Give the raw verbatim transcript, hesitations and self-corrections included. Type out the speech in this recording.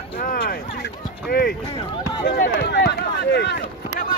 Nine, eight, seven, six.